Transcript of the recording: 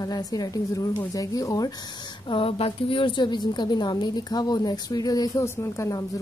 ऐसी राइटिंग ज़रूर हो जाएगी। और बाकी व्यूअर्स जो अभी जिनका भी नाम नहीं लिखा वो नेक्स्ट वीडियो देखें, उसमें उनका नाम ज़रूर।